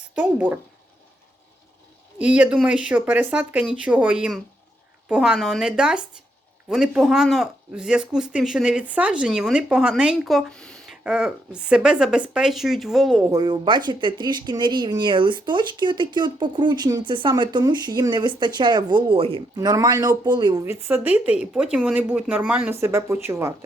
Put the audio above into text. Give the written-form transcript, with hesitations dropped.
Стовбур. І я думаю, що пересадка нічого їм поганого не дасть. Вони погано, в зв'язку з тим, що не відсаджені, вони поганенько себе забезпечують вологою. Бачите, трішки нерівні листочки, отакі от покручені, це саме тому, що їм не вистачає вологи, нормального поливу. Відсадити, і потім вони будуть нормально себе почувати.